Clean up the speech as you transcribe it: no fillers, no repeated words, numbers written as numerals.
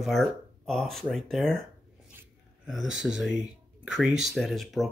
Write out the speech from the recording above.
Art off right there. This is a crease that is broken.